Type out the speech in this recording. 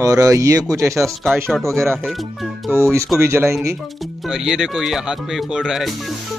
और ये कुछ ऐसा स्काई शॉट वगैरह है, तो इसको भी जलाएंगे। और ये देखो ये हाथ में ही फोड़ रहा है ये।